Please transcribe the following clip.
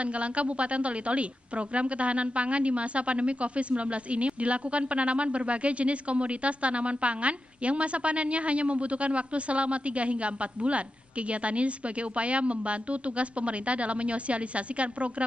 Galang, Kabupaten Toli-Toli. Program ketahanan pangan di masa pandemi COVID-19 ini dilakukan penanaman berbagai jenis komoditas tanaman pangan yang masa panennya hanya membutuhkan waktu selama 3 hingga 4 bulan. Kegiatan ini sebagai upaya membantu tugas pemerintah dalam menyosialisasikan program.